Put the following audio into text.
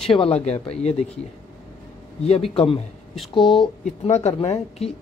पीछे वाला गैप है, ये देखिए ये अभी कम है, इसको इतना करना है कि।